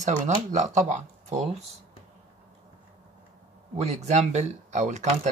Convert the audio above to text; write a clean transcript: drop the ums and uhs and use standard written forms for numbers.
يساوي null؟ لا طبعا، false. وال example أو ال counter.